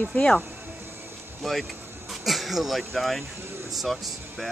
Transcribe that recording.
You feel? Like dying. It sucks. Bad.